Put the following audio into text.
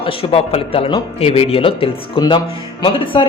అశుభ ఫలితాలను ఈ వీడియోలో తెలుసుకుందాం. మొదటిసారి.